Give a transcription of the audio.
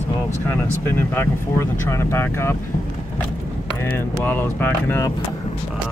So I was kind of spinning back and forth and trying to back up. And while I was backing up,